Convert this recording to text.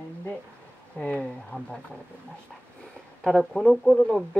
円で、販売されていました。ただこの頃の